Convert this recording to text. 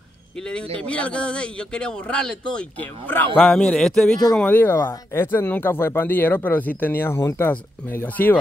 Y le dijo, usted, mira lo que hace, y yo quería borrarle todo, y qué bravo. Va, mire, este bicho, como digo, va, este nunca fue pandillero, pero sí tenía juntas medio así, va.